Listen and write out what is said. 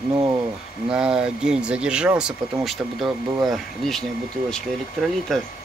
Но на день задержался, потому что была лишняя бутылочка электролита.